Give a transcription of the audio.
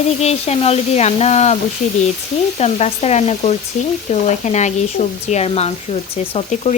এদিকে এসে আমি অলরেডি রান্না বসিয়ে দিয়েছি। তো আমি পাস্তা রান্না করছি। তো এখানে আগে সবজি আর মাংস হচ্ছে সতে করে।